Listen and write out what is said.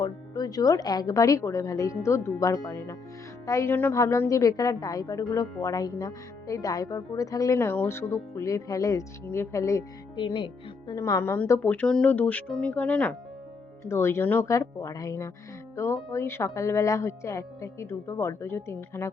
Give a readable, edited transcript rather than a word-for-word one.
বড্ড জোর একবারই করে ফেলে, কিন্তু ও দুবার করে না। তাই জন্য ভাবলাম যে বেকার আর ডাইপারগুলো পরাই না। তাই ডাইপার পরে থাকলে না ও শুধু খুলে ফেলে, ছিঁড়ে ফেলে টেনে, মানে মামাম তো প্রচণ্ড দুষ্টুমি করে না, তো ওই জন্য ওকে আর পরাই না। তো ওই সকালবেলা হচ্ছে একটা কি দুটো, বড্ড জোর তিনখানা।